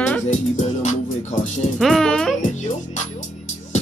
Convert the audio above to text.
He better move with caution.